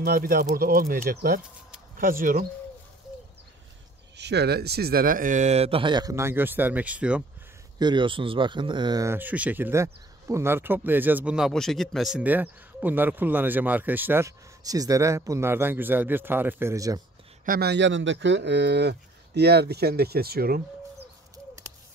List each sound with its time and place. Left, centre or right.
0.0 s speech: right
4.2 s speech: right; by 7.2 s centre
7.8 s speech: centre
17.5 s speech: right